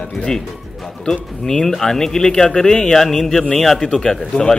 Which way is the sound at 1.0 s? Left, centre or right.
Centre.